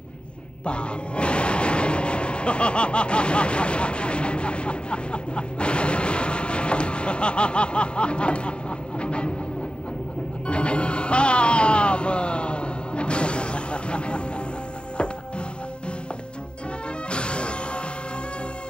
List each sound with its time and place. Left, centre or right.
0.7 s speech: left
10.4 s music: left
17.1 s music: left